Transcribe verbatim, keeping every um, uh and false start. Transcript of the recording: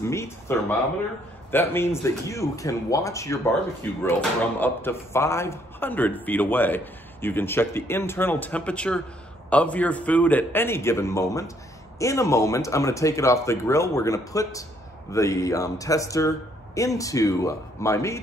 Meat thermometer. That means that you can watch your barbecue grill from up to five hundred feet away. You can check the internal temperature of your food at any given moment. In a moment, I'm gonna take it off the grill. We're gonna put the um, tester into my meat.